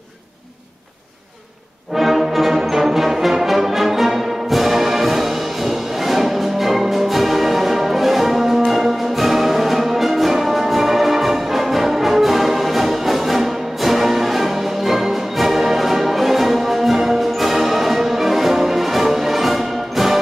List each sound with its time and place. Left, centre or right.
2.0 s music: centre